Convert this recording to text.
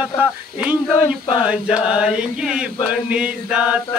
ᱤᱧ ᱫᱚᱧ ᱯᱟᱸᱡᱟᱭ ᱜᱮ ᱵᱟᱹᱱᱤᱡ ᱫᱟᱛᱟ।